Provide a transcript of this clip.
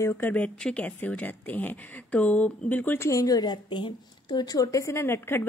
होकर बच्चे कैसे हो जाते हैं, तो बिल्कुल चेंज हो जाते हैं। तो छोटे से ना नटखट।